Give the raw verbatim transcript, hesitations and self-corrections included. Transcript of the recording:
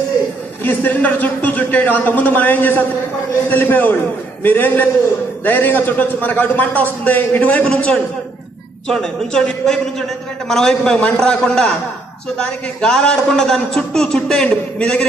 ఈ సిలిండర్ చుట్టూ చుట్టేయడం. అంతకుముందు మనం ఏం చేసాం, తెలిపేవాళ్ళు. మీరేం లేదు, ధైర్యంగా చుట్టొచ్చు. మనకు అటు మంట వస్తుంది, ఇటువైపు నుంచోండి, చూడండి నుంచోండి, ఇటువైపు నుంచోండి, ఎందుకంటే మన వైపు మంట రాకుండా. సో దానికి గాలాడకుండా దాన్ని చుట్టూ చుట్టేయండి. మీ దగ్గర.